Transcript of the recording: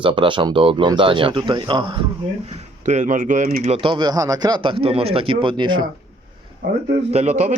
Zapraszam do oglądania. Jesteśmy tutaj, o. Tu jest, masz gołębnik lotowy. Aha, na kratach to masz taki podniesiony. Tak. Ale to jest Ten lotowy.